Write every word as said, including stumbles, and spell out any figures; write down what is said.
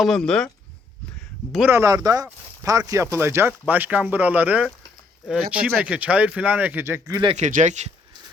Alındı. Buralarda park yapılacak. Başkan buraları e, çim eke, çayır falan ekecek, gül ekecek.